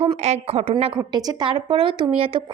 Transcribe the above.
এক ঘটনা ঘটেছে, তারপরেও তুমি এত।